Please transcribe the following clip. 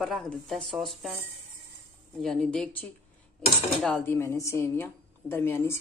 पर रख देता है सॉस पैन यानी देगची, इसमें डाल दी मैंने सेवियां दरमियानी।